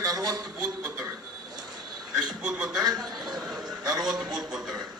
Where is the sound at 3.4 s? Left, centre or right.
Centre.